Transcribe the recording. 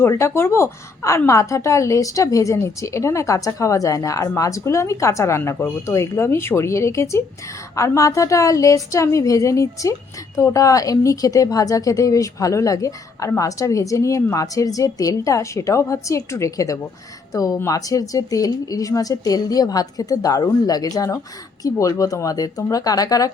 ঝোলটা করব আর মাথাটা আর লেজটা ভেজে নিচ্ছি। এটা না কাঁচা খাওয়া যায় না, আর মাছগুলো আমি কাঁচা রান্না করব, তো এগুলো আমি সরিয়ে রেখেছি। আর মাথাটা আর লেজটা আমি ভেজে নিচ্ছি। তো ওটা এমনি খেতে, ভাজা খেতেই বেশ ভালো লাগে। আর মাছটা ভেজে নিয়ে মাছের যে তেলটা সেটাও ভাবছি একটু রেখে দেবো। তো মাছের যে তেল, ইলিশ মাছের তেল দিয়ে ভাত খেতে দারুণ লাগে জানো, কি বলবো তোমাদের। তোমরা কারা কারা